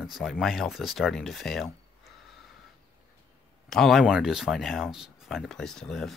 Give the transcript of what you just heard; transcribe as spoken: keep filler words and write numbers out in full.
It's like my health is starting to fail. All I want to do is find a house, find a place to live.